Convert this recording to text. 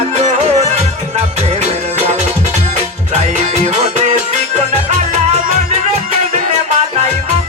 না প্রেমের জ্বালা। তাই বিহনে চিকন কালা মন রে কেমনে মানাইমু।